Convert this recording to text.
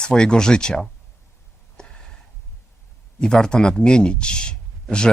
Swojego życia. I warto nadmienić, że